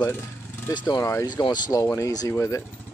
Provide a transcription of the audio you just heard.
But it's doing all right. He's going slow and easy with it.